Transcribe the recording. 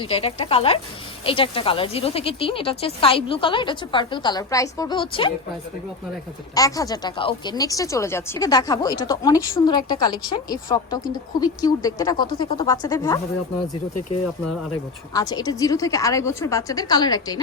দুইটা, এটা একটা কালার, এটা একটা কালার। 0 থেকে 3, এটা হচ্ছে sky blue colour, এটা হচ্ছে purple colour. Price পড়বে হচ্ছে প্রাইস পড়বে আপনার 1000 টাকা। 1000 টাকা। ওকে, নেক্সটে চলে যাচ্ছি। এটা দেখাবো, এটা তো অনেক সুন্দর একটা কালেকশন। এই ফ্রকটাও কিন্তু খুবই কিউট দেখতে। এটা কত থেকে কত বাচ্চাদের ভাই? এটা হবে আপনার 0 থেকে আপনার 2.5 বছর। আচ্ছা, এটা 0 থেকে 2.5 বছর বাচ্চাদের, কালার একটাই না?